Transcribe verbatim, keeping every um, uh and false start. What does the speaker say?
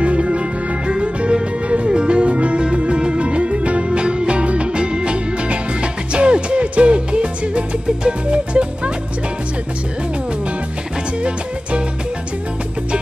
啊，啾啾啾啾啾啾啾啾啊，啾啾啾，啊啾啾啾啾啾。